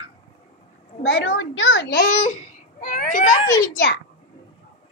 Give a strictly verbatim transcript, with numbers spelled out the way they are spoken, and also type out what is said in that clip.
Berudu lah. Cuba pijak.